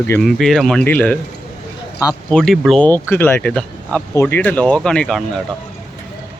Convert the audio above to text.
ഗംഭീര വണ്ടിയിൽ ആ പൊടി ബ്ലോക്കുകളായിട്ട് ഇതാ ആ പൊടിയുടെ ലോകമാണ് ഈ കാണുന്നത് കേട്ടോ.